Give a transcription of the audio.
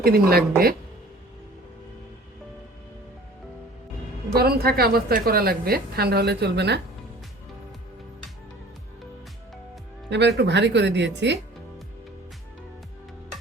Cream লাগবে। গরম থাকা অবস্থায় করা লাগবে, ঠান্ডা হলে চলবে না। এবার একটু ভারী করে দিয়েছি।